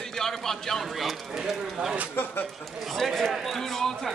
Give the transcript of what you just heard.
The Otterpop Challenge, bro. Do it all the time.